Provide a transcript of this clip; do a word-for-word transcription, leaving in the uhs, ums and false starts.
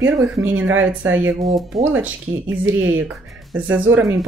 Во-первых, мне не нравятся его полочки из реек с зазорами.